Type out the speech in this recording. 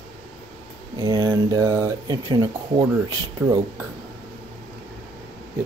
And 1.25 inch stroke.